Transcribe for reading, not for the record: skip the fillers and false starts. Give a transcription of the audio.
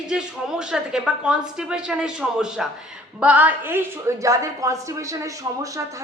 যে সমস্যা থেকে বা কনস্টিপেশনের সমস্যা বা এই যাদের কনস্টিপেশনের সমস্যা থাকে।